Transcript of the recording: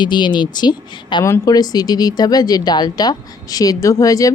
দিয়ে নিচ্ছি। এমন করে সিটি দিতে হবে যে ডালটা সেদ্ধ হয়ে যাবে।